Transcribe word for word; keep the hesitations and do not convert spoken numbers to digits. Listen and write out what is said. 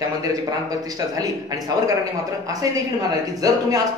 त्या मंदिराची प्राणप्रतिष्ठा झाली आणि सावरकरांनी मात्र असे देखील म्हणाले की जर तुम्ही आज